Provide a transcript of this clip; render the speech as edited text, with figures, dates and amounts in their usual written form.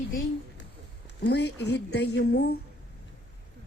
День ми віддаємо.